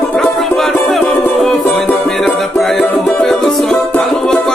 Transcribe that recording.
Pra provar o meu amor. Foi na beira da praia, no romper do sol, a lua.